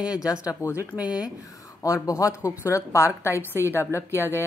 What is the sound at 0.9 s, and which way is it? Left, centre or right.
Speech, left.